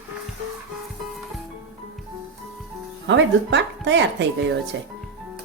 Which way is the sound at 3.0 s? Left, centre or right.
Right.